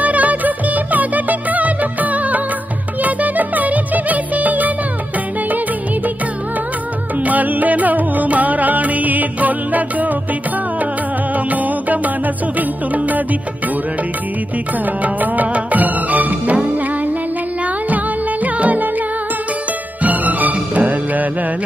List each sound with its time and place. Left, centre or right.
0.0 s music of bollywood: right
3.0 s music: right
7.2 s music: right
11.3 s music: right
15.1 s music: right
17.8 s music: right
20.0 s music: right